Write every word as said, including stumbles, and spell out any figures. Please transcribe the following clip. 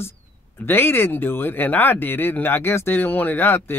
They didn't do it, and I did it, and I guess they didn't want it out there.